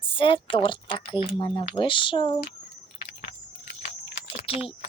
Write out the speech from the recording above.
Це торт такий в мене вийшов. Такий.